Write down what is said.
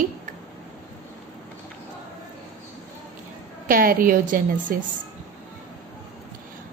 Karyogenesis.